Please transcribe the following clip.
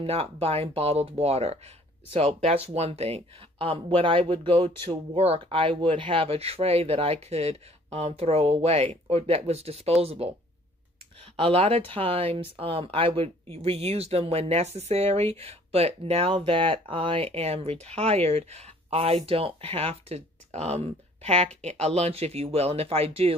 Not buying bottled water. So that's one thing. When I would go to work, I would have a tray that I could throw away or that was disposable. A lot of times I would reuse them when necessary, but now that I am retired, I don't have to pack a lunch, if you will. And if I do,